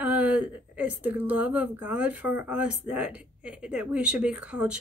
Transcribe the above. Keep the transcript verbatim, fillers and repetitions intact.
Uh, it's the love of God for us that, that we should be called